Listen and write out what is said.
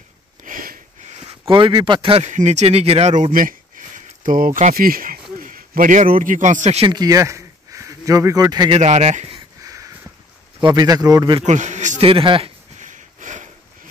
कोई भी पत्थर नीचे नहीं गिरा रोड में, तो काफ़ी बढ़िया रोड की कंस्ट्रक्शन की है जो भी कोई ठेकेदार है। तो अभी तक रोड बिल्कुल स्थिर है।